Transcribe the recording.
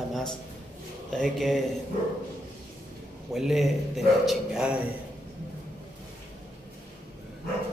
Más. ¿Sabe qué? Huele de la chingada.